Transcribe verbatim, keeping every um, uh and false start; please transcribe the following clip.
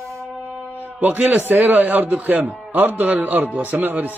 وقيل السائرة هي أرض القيامة، أرض غير الأرض وسماء غير السماء.